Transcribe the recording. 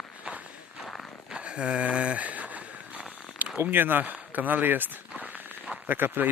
U mnie na kanale jest taka